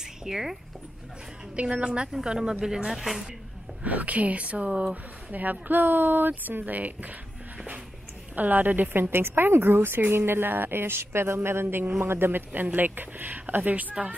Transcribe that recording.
Here. Tingnan lang natin kung ano mabili natin. Okay, so they have clothes and like a lot of different things. Parang grocery nila-ish, pero meron ding mga damit and like other stuff.